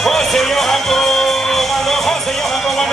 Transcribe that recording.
José Johan Comando, José Johan Comando.